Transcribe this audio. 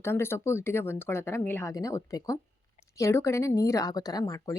ಕೊತ್ತಂಬರಿ ಸೊಪ್ಪು ಹಿಟ್ಟಿಗೆ ಹೊಂದ್ಕೊಳ್ಳೋ ಥರ ಮೇಲೆ ಹಾಗೇನೆ ಒತ್ತಬೇಕು. ಎರಡೂ ಕಡೆನೇ ನೀರು ಆಗೋ ಥರ ಮಾಡ್ಕೊಳ್ಳಿ.